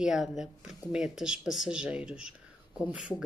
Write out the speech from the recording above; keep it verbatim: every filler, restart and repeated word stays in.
Por cometas passageiros, como fogueiras.